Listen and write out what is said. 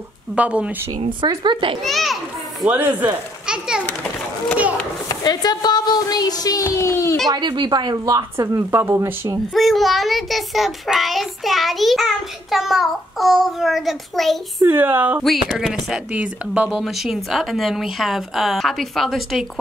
Bubble machines for his birthday. This. What is it? It's a bubble machine. Why did we buy lots of bubble machines? We wanted to surprise Daddy and put them all over the place. Yeah. We are going to set these bubble machines up, and then we have a Happy Father's Day.